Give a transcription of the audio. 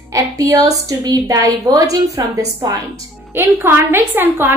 appears to be diverging from this point. In convex and